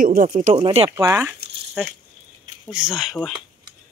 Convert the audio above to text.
Chịu được vì tội nó đẹp quá. Đây. Ôi giời ơi.